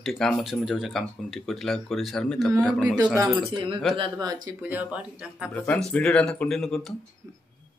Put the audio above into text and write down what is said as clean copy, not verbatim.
ଟିକେ କାମ ଅଛେ, ମୁଇଁ ଯାଉଛେ, କାମ କୁମ ଟିକେ କରି ସାରମି, ତାପରେ ଆପଣଙ୍କ କାମ ଅଛି, ମୁଇଁ ବି ତ ଗାଧବା ଅଛି, ପୂଜା ପାଠ। ଫ୍ରେଣ୍ଡସ୍, ଭିଡ଼ିଓଟା ଏନ୍ତା କଣ୍ଟିନ୍ୟୁ କରୁଥାଉନ୍।